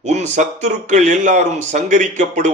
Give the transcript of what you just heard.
உன் சத்துருக்கள் எல்லாரும் சங்கரிக்கப்படுவார்கள்.